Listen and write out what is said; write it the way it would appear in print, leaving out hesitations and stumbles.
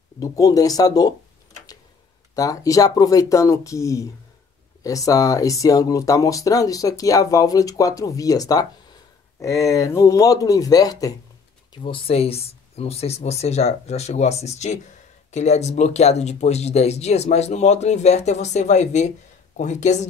Do condensador, tá? E já aproveitando que esse ângulo tá mostrando, isso aqui é a válvula de 4 vias, tá? No módulo inverter, que vocês, eu não sei se você já chegou a assistir, que ele é desbloqueado depois de 10 dias, mas no módulo inverter você vai ver com riqueza.